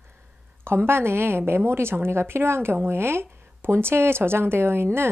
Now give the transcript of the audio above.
건반에 메모리 정리가 필요한 경우에 본체에 저장되어 있는